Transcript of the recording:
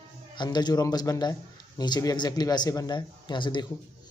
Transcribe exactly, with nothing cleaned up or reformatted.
अंदर जो रोम्बस बन रहा है नीचे भी एग्जैक्टली वैसे बन रहा है। यहाँ से देखो।